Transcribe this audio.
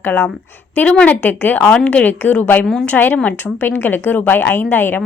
திருமணத்துக்கு ஆண்களுக்கு ரூபாய் 3000 மற்றும் பெண்களுக்கு ரூபாய் 5000.